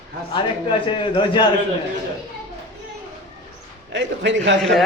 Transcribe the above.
আর একটা আছে দরজা। এই তো খৈনি খাচ্ছিলাম।